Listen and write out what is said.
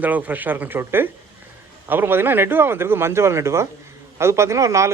இந்த அளவுக்கு ஃப்ரெஷ்ஷாக இருக்குன்னு சொல்லிட்டு. அப்புறம் பார்த்தீங்கன்னா நெடுவா வந்திருக்கு, மஞ்சள் நெடுவா. அது பார்த்தீங்கன்னா ஒரு 4